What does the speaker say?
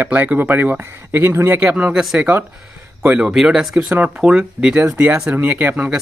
Apply কৰিব পাৰিব। এইখিনি ধুনীয়াকৈ আপোনালোকে চেক আউট কৰি ল'ব। ভিডিঅ' ডেছক্ৰিপশ্যনত ফুল ডিটেইলছ দিয়া আছে, ধুনীয়াকৈ আপোনালোকে।